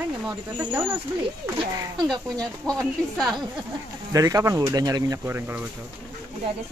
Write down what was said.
Ya mau dipepes daun harus beli. Nggak punya pohon pisang. Dari kapan Bu udah nyari minyak goreng kalau boleh tahu? Udah ada.